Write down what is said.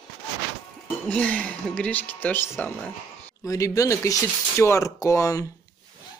Гришке то же самое. Мой ребенок ищет стерку.